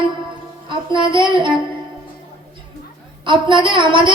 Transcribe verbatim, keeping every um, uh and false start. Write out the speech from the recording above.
আপনাদের আপনাদের আমাদের।